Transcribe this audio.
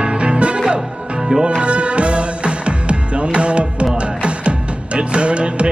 Here we go. You're insecure, don't know what for. You're turning.